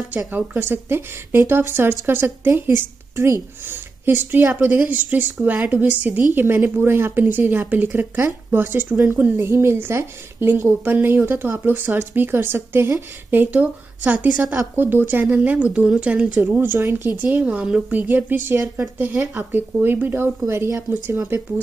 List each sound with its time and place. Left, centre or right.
0.3 s a woman's voice: right
16.5 s a woman's voice: right